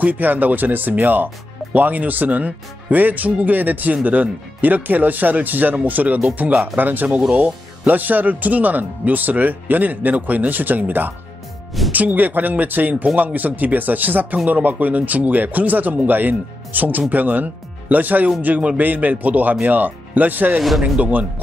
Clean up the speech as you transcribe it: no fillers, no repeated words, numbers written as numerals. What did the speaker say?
구입해야 한다고 전했으며, 왕이뉴스는 왜 중국의 네티즌들은 이렇게 러시아를 지지하는 목소리가 높은가 라는 제목으로 러시아를 두둔하는 뉴스를 연일 내놓고 있는 실정입니다. 중국의 관영 매체인 봉황위성TV에서 시사평론을 맡고 있는 중국의 군사 전문가인 송충평은 러시아의 움직임을 매일매일 보도하며 러시아의 이런 행동은